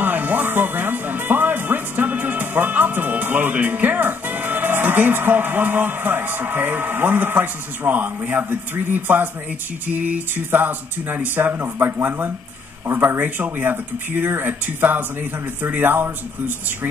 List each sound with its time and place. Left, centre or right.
0.0 s speech: right